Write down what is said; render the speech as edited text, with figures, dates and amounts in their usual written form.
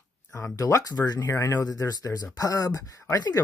deluxe version here, I know that there's a pub. I think